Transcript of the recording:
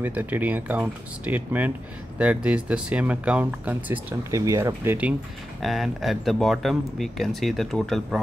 With a trading account statement that this is the same account consistently we are updating, and at the bottom we can see the total